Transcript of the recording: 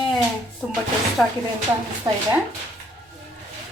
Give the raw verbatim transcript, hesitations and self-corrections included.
ತುಂಬ ಟೇಸ್ಟ್ ಆಗಿದೆ ಅಂತ ಅನ್ನಿಸ್ತಾ ಇದೆ.